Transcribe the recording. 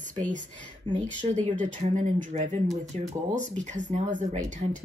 Space. Make sure that you're determined and driven with your goals, because now is the right time to